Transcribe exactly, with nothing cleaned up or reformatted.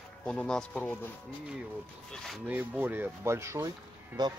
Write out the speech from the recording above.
Он у нас продан. И вот наиболее большой, да,